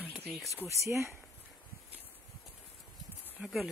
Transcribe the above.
Într-o excursie.